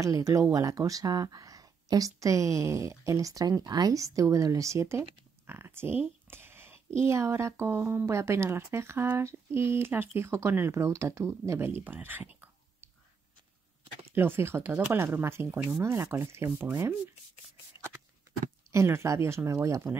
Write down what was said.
Darle glow a la cosa. El Strange Eyes de W7, así. Y ahora voy a peinar las cejas y las fijo con el Brow Tattoo de Bell Hipoalergénico. Lo fijo todo con la bruma 5 en 1 de la colección Poem. En los labios no me voy a poner.